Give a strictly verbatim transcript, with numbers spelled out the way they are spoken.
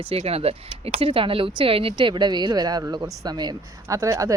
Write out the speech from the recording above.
വെച്ചേക്കണത്. ഇച്ചിരി തണൽ, ഉച്ച കഴിഞ്ഞിട്ടേ ഇവിടെ വെയിൽ വരാറുള്ളൂ കുറച്ച് സമയം. അത്ര അത്.